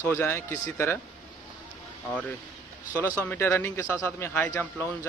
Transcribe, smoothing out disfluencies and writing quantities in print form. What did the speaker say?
हो जाएं किसी तरह। और 1600 मीटर रनिंग के साथ साथ में high jump, long.